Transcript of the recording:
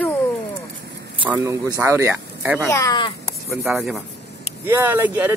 Mau nunggu sahur ya? Bang. Iya. Sebentar aja, Bang. Dia lagi ada.